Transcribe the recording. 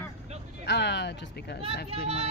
Just because I've been wanting.